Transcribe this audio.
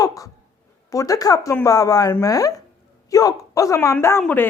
Yok. Burada kaplumbağa var mı? Yok. O zaman ben buraya